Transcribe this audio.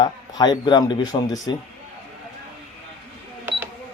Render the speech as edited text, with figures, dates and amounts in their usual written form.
5 গ্রাম division দিছি।